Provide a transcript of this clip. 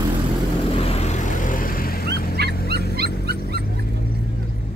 (no speech)